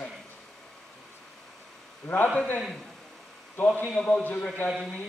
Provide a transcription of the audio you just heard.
Rather than talking about Ziro Academy,